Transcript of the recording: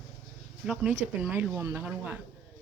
ล็อกนี้จะเป็นไม้รวมนะคะลูกค้า